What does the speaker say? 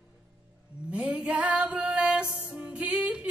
May God bless and keep.